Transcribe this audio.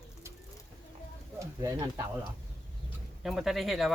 เหลือนั่นเต่าเหรอ ยังบ่ทันได้เฮ็ดแล้ว